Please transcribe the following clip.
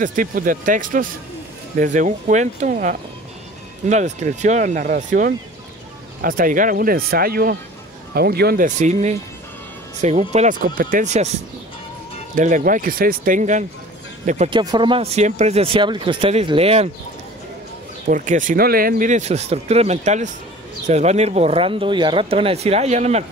Tipos de textos, desde un cuento a una descripción, a narración, hasta llegar a un ensayo, a un guión de cine, según pues las competencias del lenguaje que ustedes tengan. De cualquier forma, siempre es deseable que ustedes lean, porque si no leen, miren, sus estructuras mentales se les van a ir borrando y al rato van a decir, ah, ya no me